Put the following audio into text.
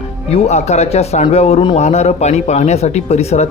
You आकाराच्या सांडव्यावरून वाहणारं पाणी पाहण्यासाठी परिसरात.